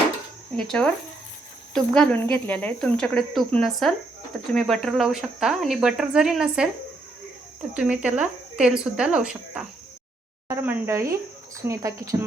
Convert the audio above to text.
ह्याच्यावर तूप घालून घेतलेलं आहे. तुमच्याकडे तूप नसेल तर तुम्ही बटर लावू शकता आणि बटर जरी नसेल तर तुम्ही त्याला तेलसुद्धा लावू शकता. तर मंडळी, सुनीता किचन.